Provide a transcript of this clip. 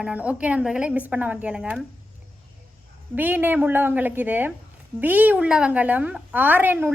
Okay நண்பர்களே, miss பண்ணாம கேளுங்க. பி நேம் உள்ளவங்களுக்கு இது, பி உள்ளவங்களும் ஆர்என்.